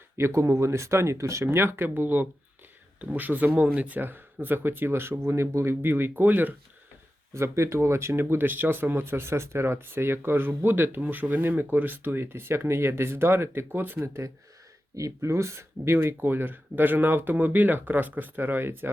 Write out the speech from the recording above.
В якому вони стані. Тут ще м'яке було, тому що замовниця захотіла, щоб вони були в білий колір. Запитувала, чи не буде з часом оце все стиратися. Я кажу, буде, тому що ви ними користуєтесь. Як не є, десь вдарити, коцнути. І плюс білий колір. Навіть на автомобілях краска стирається.